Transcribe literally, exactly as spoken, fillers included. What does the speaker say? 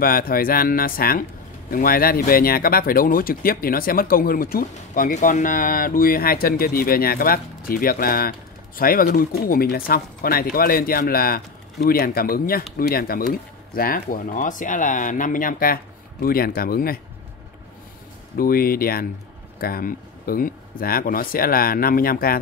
Và thời gian sáng. Ngoài ra thì về nhà các bác phải đấu nối trực tiếp thì nó sẽ mất công hơn một chút. Còn cái con đuôi hai chân kia thì về nhà các bác chỉ việc là xoáy vào cái đuôi cũ của mình là xong. Con này thì các bác lên cho em là đuôi đèn cảm ứng nhá, đuôi đèn cảm ứng. Giá của nó sẽ là năm mươi lăm k. Đuôi đèn cảm ứng này. Đuôi đèn cảm ứng giá của nó sẽ là năm mươi lăm k.